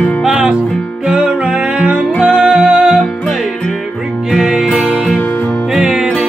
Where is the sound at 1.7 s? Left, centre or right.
Right.